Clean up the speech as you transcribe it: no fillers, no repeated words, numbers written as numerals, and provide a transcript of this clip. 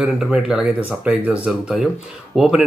ఇంటర్మీడియట్లో ఎలాగైతే supply exams జరుగుతాయో ఓపెన్.